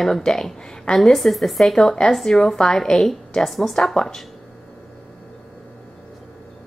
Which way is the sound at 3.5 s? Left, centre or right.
Centre.